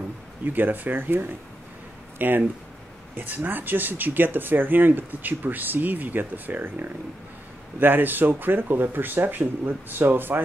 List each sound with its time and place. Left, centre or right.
0.5 s speech: right